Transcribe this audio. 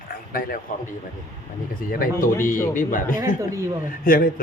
ได้แล้วของดีบัดนี้ บัดนี้ก็สิอยากได้ตัวดีอีกดิบัดนี้ อยากได้ตัวดีบ่ อยากได้